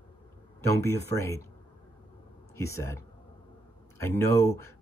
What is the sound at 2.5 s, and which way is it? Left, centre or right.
Speech, centre.